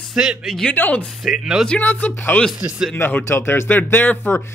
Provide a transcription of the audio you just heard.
You don't sit in those. You're not supposed to sit in the hotel chairs. They're there for